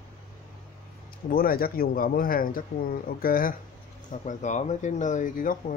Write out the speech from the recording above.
Búa này chắc dùng gõ mối hàng chắc ok ha, hoặc là gõ mấy cái nơi cái góc.